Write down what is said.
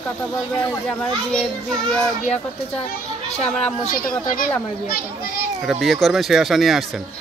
কথা বলবে যে আমার বিয়ে করতে চায়, সে আমার আম্মুর সাথে কথা বলে আমার বিয়ে করবে। এটা বিয়ে করবেন সেই আশা নিয়ে আসছেন?